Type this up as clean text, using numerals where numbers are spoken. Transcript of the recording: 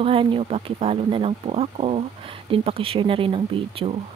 Nyo, paki-follow na lang po ako. Din paki-share na rin ng video.